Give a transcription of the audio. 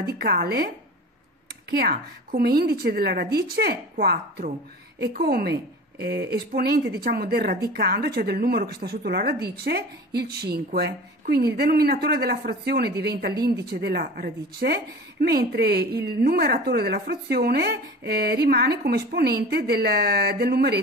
Radicale che ha come indice della radice 4 e come esponente, diciamo, del radicando, cioè del numero che sta sotto la radice, il 5. Quindi il denominatore della frazione diventa l'indice della radice, mentre il numeratore della frazione rimane come esponente del numeretto.